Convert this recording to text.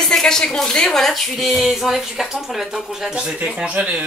Les steaks hachés congelés, voilà, tu les enlèves du carton pour les mettre dans le congélateur. Je les décongèle et